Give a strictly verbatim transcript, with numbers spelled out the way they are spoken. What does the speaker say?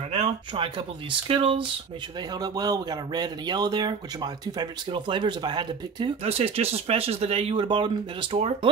Right now, try a couple of these Skittles. Make sure they held up well. We got a red and a yellow there, which are my two favorite Skittle flavors if I had to pick two. Those taste just as fresh as the day you would have bought them at a store.